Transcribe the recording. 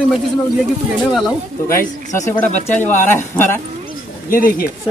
मर्जी से मैं ये गिफ्ट देने वाला हूँ। तो गाइस सबसे बड़ा बच्चा जो आ रहा है हमारा, ये देखिए।